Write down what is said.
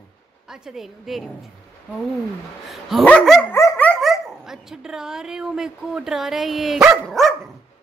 अच्छा दे रही हूँ, दे रही हूँ। अच्छा डरा रहे हो मेरे को, डरा रहा है ये।